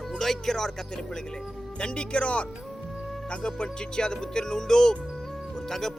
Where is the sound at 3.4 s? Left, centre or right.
Centre.